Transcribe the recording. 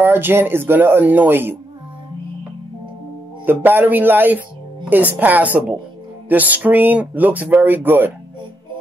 Charging is going to annoy you. The battery life is passable. The screen looks very good.